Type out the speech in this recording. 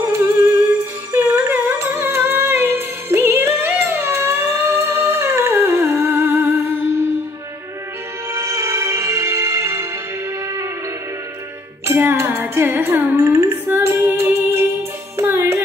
യുഗമായി നിറയാൻ. രാജഹംസമേ മഴ.